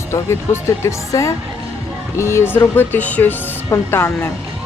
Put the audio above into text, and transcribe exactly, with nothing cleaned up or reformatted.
Відпустити все і зробити щось спонтанне.